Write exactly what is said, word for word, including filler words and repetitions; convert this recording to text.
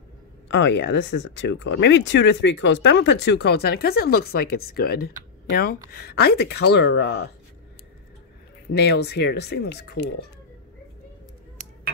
Oh yeah, this is a two coat. Maybe two to three coats, but I'm gonna put two coats on it because it looks like it's good. You know? I like the color uh, nails here. This thing looks cool.